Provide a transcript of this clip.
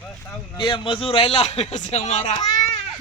બે મજૂર આયલા આવે છે અમારા.